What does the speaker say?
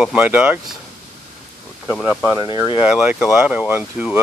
With my dogs, we're coming up on an area I like a lot. I wanted to